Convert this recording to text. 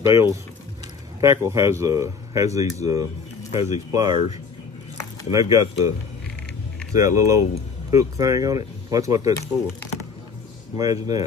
Dale's Tackle has these pliers, and they've got the, see that little old hook thing on it? That's what that's for. Imagine that.